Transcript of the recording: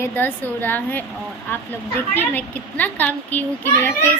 10 हो रहा है और आप लोग देखिए मैं कितना काम की हूँ कि मेरा फेस।